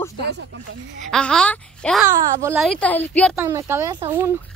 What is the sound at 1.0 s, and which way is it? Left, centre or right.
A child's voice, centre.